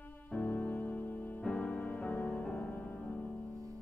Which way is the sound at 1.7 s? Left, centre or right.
Left.